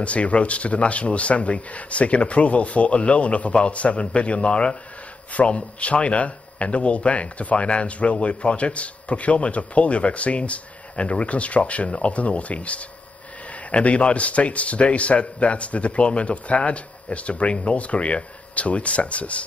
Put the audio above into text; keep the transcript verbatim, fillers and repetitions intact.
Wrote to the National Assembly seeking approval for a loan of about seven billion naira from China and the World Bank to finance railway projects, procurement of polio vaccines, and the reconstruction of the Northeast. And the United States today said that the deployment of THAAD is to bring North Korea to its senses.